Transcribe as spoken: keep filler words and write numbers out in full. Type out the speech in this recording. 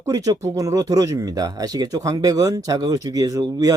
옆구리 쪽 부분으로 들어줍니다. 아시겠죠? 광배근 자극을 주기 위해서.